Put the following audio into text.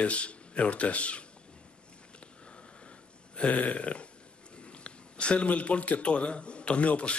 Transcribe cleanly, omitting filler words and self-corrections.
Εορτές. Θέλουμε λοιπόν και τώρα το νέο.